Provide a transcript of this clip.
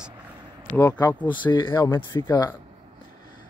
Um local que você realmente fica.